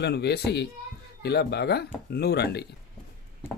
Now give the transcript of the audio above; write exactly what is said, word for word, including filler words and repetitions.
వేసి ఇలా బాగా నూరండి.